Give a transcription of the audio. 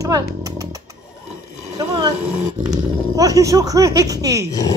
Come on. Come on. Why are you so cranky?